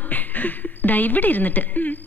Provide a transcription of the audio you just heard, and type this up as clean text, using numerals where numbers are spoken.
ദാ ഇവിടെ ഇരുന്നിട്ട്.